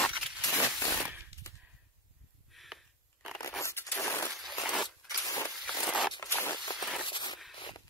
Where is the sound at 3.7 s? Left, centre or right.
Left.